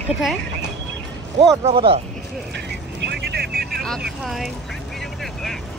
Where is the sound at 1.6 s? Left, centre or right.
Centre.